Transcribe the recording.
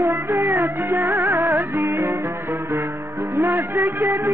Δεν πιάζει να σε.